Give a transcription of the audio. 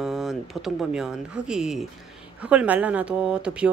보통 보면 흙을 말라놔도 또 비.